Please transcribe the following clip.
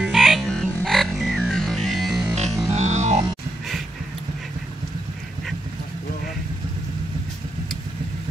Mas Bro.